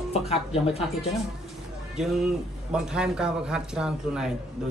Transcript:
ហ្វឹកហាត់យ៉ាងម៉េចខ្លះទៀតចឹង? យើងបន្ថែមការហ្វឹកហាត់ច្រើនខ្លួនឯង។